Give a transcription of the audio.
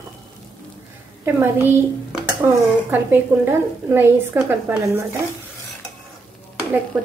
అంటే మరీ కలిపేయకుండా నైస్గా కలపాలన్నమాట, లేకపోతే.